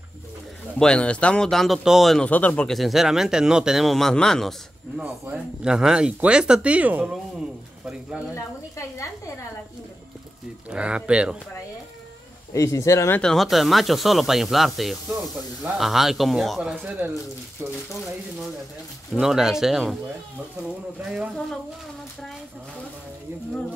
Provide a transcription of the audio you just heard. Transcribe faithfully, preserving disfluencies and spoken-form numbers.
Bueno, estamos dando todo de nosotros porque sinceramente no tenemos más manos. No, pues. Ajá, y cuesta, tío. Solo un para inflar. Y la única ayudante era la Kimberly. Sí, pues. Ah, pero. Y sinceramente nosotros de macho solo para inflar, tío. Solo para inflar. Ajá, y como... Ya para hacer el chorizón ahí si no le hacemos. No le hacemos. Pues, no solo uno trae, va. Solo uno no trae esa cosa. Ah, No.